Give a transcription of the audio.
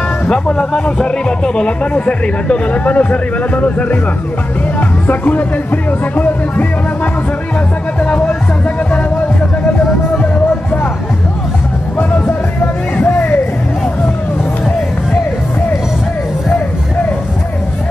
Vamos, las manos arriba, todos, las manos arriba, todos, las manos arriba, las manos arriba. Sacúdete el frío, sacúdete el frío, las manos arriba, sácate la bolsa, sácate la bolsa, sácate las manos de la bolsa. Manos arriba, dice.